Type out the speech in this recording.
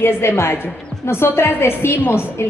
10 de mayo. Nosotras decimos el